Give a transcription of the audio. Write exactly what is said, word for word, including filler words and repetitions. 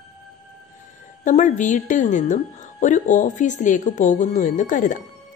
നമ്മൾ വീട്ടിൽ നിന്നും ഒരു ഓഫീസിലേക്ക് പോകുന്നു എന്ന് കരുതാം.